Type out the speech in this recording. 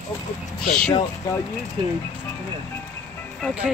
So tell YouTube. Come here. Okay.